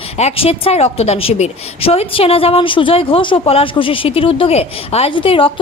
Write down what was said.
এক স্বেচ্ছায় রক্তদান শিবির। শহীদ সেনা জওয়ান সুজয় ঘোষ ও পলাশ ঘোষের স্মৃতির উদ্যোগে আয়োজিত এই রক্ত।